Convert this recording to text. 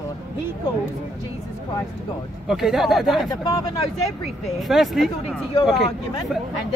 He calls Jesus Christ God. Okay, the Father knows everything. Firstly, according to your argument, and.